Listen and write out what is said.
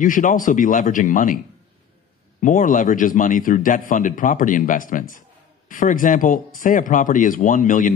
You should also be leveraging money. Moore leverages money through debt-funded property investments. For example, say a property is $1 million.